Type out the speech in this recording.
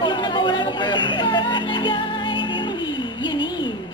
Eunice.